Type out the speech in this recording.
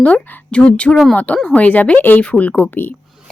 ঝুরঝুরো মতন হয়ে যাবে এই ফুলকপি।